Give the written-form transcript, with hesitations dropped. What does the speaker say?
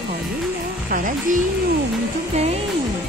Olha, paradinho, muito bem.